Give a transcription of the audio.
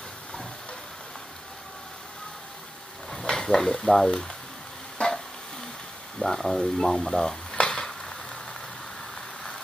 វគ្គលើដៃបាទឲ្យម៉ោងម្ដង។